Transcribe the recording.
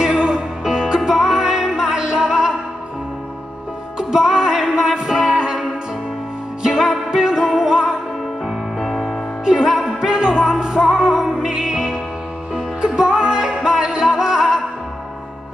You. Goodbye, my lover. Goodbye, my friend. You have been the one. You have been the one for me. Goodbye, my lover.